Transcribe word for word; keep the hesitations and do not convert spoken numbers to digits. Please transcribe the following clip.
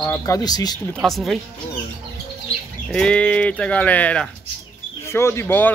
Ah, por causa do cisto que tu botasse, não foi? Eita, galera. Show de bola.